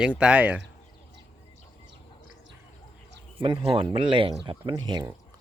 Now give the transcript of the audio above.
ยังตายอ่ะ มันฮ้อน มันแล้งครับ มันแห้ง